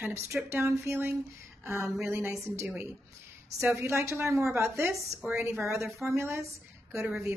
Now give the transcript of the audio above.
Kind of stripped down feeling, really nice and dewy. So if you'd like to learn more about this or any of our other formulas, go to Reviva.